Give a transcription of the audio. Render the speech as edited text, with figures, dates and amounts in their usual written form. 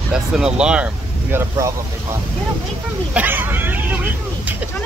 That's an alarm. We got a problem, Mima. Get away from me. Get away from me.